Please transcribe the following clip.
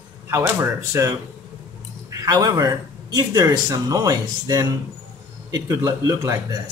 However, if there is some noise, then it could look like this.